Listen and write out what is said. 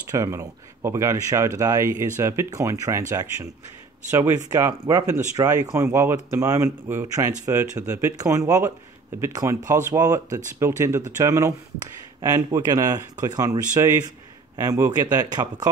Terminal. What we're going to show today is a Bitcoin transaction. So we're up in the Australiacoin wallet at the moment. We'll transfer to the Bitcoin wallet, the Bitcoin POS wallet that's built into the terminal, and we're going to click on receive, and we'll get that cup of coffee.